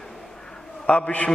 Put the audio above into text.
Abyśmy